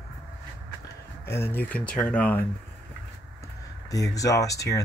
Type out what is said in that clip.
And then you can turn on the exhaust here.